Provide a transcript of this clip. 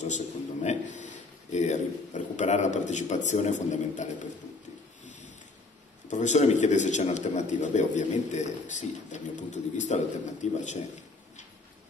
Secondo me, e recuperare la partecipazione è fondamentale per tutti. Il professore mi chiede se c'è un'alternativa. Beh, ovviamente sì, dal mio punto di vista l'alternativa c'è.